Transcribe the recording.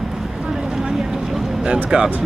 And cut.